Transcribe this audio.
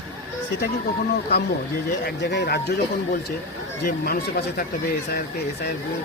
সেটা কি কখনো কাম্য যে এক জায়গায় রাজ্য যখন বলছে যে মানুষের পাশে থাকতে হবে, এসআইআরকে এসআইআর?